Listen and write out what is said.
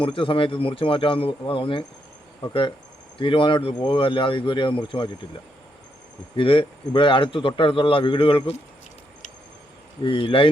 മുറിച്ച സമയത്ത് മുറിച്ച് മാറ്റാമെന്ന് പറഞ്ഞ് ഒക്കെ തീരുമാനമെടുത്ത് പോവുകയല്ലാതെ ഇതുവരെ അത് മുറിച്ച് മാറ്റിയിട്ടില്ല. ഇത് ഇവിടെ തൊട്ടടുത്തുള്ള വീടുകൾക്കും ഈ ലൈൻ.